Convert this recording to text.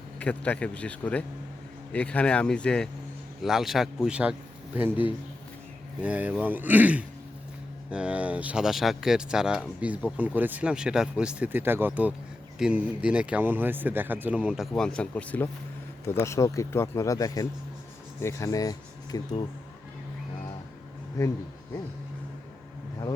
ক্ষেতটাকে বিশেষ করে এখানে আমি যে লাল শাক, পুঁই শাক, ভেন্ডি এবং সাদা শাকের চারা বীজ বপন করেছিলাম, সেটার পরিস্থিতিটা গত 3 দিনে কেমন হয়েছে দেখার জন্য মনটা খুব আনচান করছিল। তো দর্শক একটু আপনারা দেখেন, এখানে কিন্তু ভেন্ডি, হ্যাঁ, ঢেঁড়স।